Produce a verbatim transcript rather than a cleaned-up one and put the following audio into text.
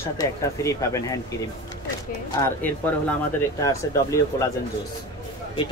সাথে একটা ফ্রি পাবেন হ্যান্ড ক্রিম। আর এরপরে হলো আমাদের এটা আছে W collagen juice. এটা।